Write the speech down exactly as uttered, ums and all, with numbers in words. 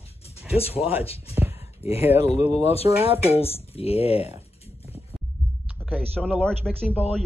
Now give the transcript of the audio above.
Just watch. Yeah, Lulu loves her apples. Yeah. Okay, so in a large mixing bowl,